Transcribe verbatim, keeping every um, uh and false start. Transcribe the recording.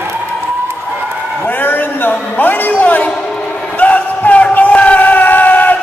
Wearing the mighty white, the Sparklettes!